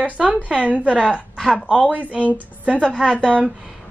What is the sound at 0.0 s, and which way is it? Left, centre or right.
Speech, right.